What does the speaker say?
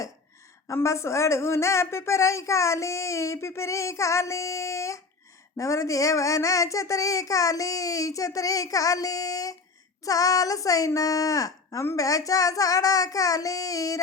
आंबा सोडून पिपराई खाली, पिपरी खाली, नवरदेवन छत्री खाली, छत्री खाली, चाल सैना आंब्याच्या झाडाखाली.